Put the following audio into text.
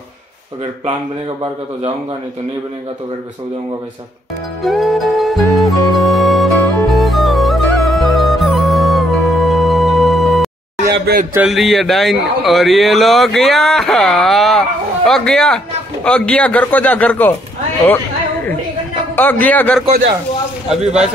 अगर प्लान बनेगा बाहर का तो जाऊंगा, नहीं तो नहीं बनेगा तो घर पे सो जाऊंगा भाई साहब। यहाँ पे चल रही है डाइन और ये लोग गया ओ गया ओ गया घर को जा, घर को ओ गया घर को जा। अभी भाई।